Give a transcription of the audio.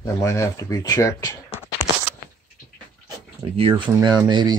That might have to be checked a year from now, maybe.